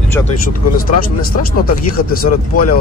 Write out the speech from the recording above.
Дівчата, і що таке не страшно? Не страшно так їхати серед поля?